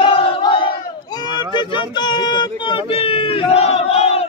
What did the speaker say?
Bharatiya Janata party.